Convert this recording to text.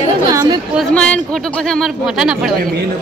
અમે પોઝમાં આવીને ખોટું પછી અમારે ભોંટા ના પડવા.